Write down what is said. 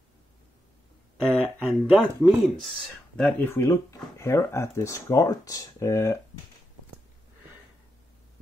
And that means that if we look here at the SCART,